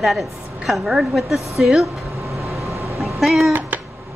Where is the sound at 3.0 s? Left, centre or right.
Centre.